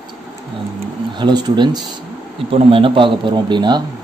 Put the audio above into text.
hello students, இப்போ நம்ம என்ன பார்க்க போகிறோம் அப்படின்னா,